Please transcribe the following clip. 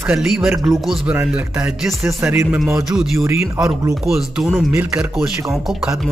उसका liver glucose बनाने लगता है, जिससे शरीर में मौजूद यूरिन और ग्लूकोज दोनों मिलकर कोशिकाओं को खत्म।